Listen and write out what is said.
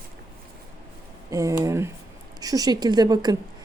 Şu şekilde bakın.